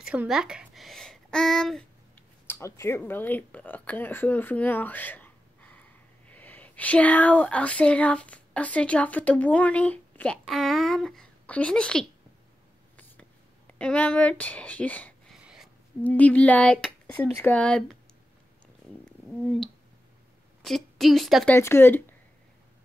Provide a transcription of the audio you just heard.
It's coming back. That's it really. I can't see anything else. So I'll send you off with the warning that I'm Christmas Tree. Remember to just leave a like, subscribe, just do stuff that's good.